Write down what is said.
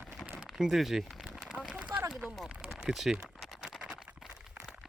힘들지? 아, 손가락이 너무 아파. 그치?